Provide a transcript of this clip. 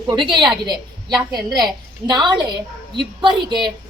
ಕೊಡುಗೆಯಾಗಿದೆ. ಯಾಕೆಂದ್ರೆ ನಾಳೆ ಇಬ್ಬರಿಗೆ.